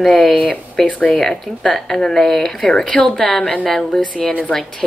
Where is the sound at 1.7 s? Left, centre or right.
Centre.